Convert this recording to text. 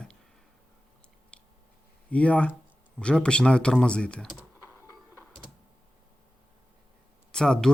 І я вже починаю тормозити. Ця